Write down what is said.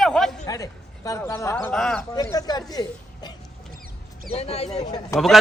એક જ કાઢજે. બાપુ.